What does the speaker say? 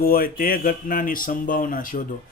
હોય તે ઘટનાની સંભાવના શોધો.